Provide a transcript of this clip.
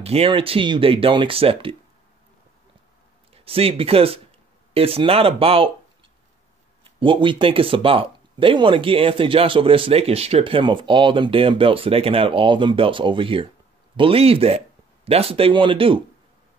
Guarantee you they don't accept it. See, because it's not about what we think it's about. They want to get Anthony Joshua over there so they can strip him of all them damn belts so they can have all them belts over here. Believe that. That's what they want to do.